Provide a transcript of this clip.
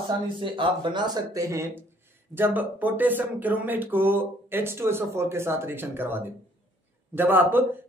आसानी से आप बना सकते हैं जब पोटेशियम क्रोमेट को H2SO4 के साथ रिएक्शन करवा दें। जब आप